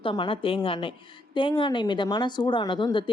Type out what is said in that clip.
சுத்தமான தேங்காய் எண்ணெய். தேங்காய் எண்ணெய் மிதமான சூடானதும் இந்த